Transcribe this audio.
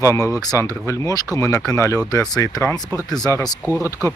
Вами Олександр Вельможко. Ми на каналі Одеса і Транспорт. І зараз коротко.